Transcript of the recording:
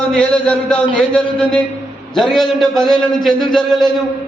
ఉంది, ఏదో జరుగుతా ఉంది. ఏం జరుగుతుంది? జరిగేది ఉంటే 10 ఏళ్ల నుంచి ఎందుకు జరగలేదు?